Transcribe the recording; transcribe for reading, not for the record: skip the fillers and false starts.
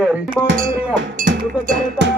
मोरया, सुख करता.